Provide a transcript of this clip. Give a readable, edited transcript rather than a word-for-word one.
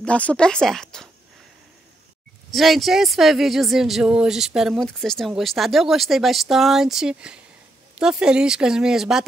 Dá super certo. Gente, esse foi o videozinho de hoje. Espero muito que vocês tenham gostado. Eu gostei bastante. Tô feliz com as minhas batatinhas.